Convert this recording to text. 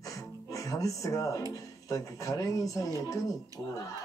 그 하네스가 일단 그 가랭이 사이에 끈이 있고.